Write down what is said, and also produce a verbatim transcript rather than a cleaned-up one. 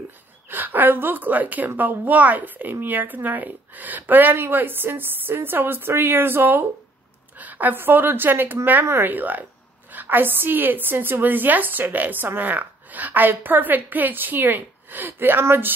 I look like him, but why, Amy Eric Knight? But anyway, since since I was three years old, I have photogenic memory. Like, I see it since it was yesterday somehow. I have perfect pitch hearing. I'm a